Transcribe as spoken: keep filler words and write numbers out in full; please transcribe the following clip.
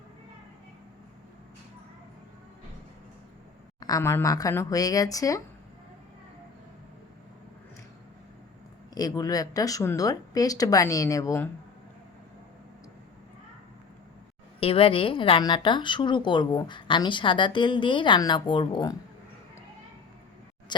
আমার মাখানো হয়ে গেছে। এগুলো একটা সুন্দর পেস্ট বানিয়ে নেব। এবারে রান্নাটা শুরু করব। আমি সাদা তেল দিয়েই রান্না করব।